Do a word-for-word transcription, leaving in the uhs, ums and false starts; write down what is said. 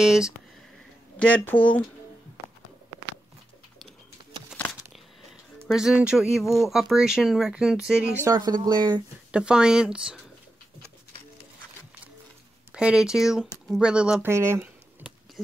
Is Deadpool, Resident Evil, Operation Raccoon City, Sorry for the Glare, Defiance, Payday two, really love Payday.